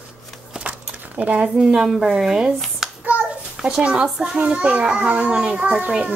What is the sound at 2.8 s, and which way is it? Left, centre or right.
Child singing, centre.